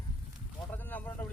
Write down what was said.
ഓട്ടത്തിന്റെ നമ്പറുണ്ടോ?